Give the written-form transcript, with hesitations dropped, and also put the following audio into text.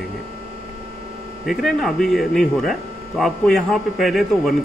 देख रहे हैं ना, अभी ये नहीं हो रहा है। तो आपको यहाँ पे पहले तो 1।